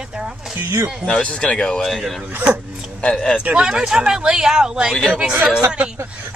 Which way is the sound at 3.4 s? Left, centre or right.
Right.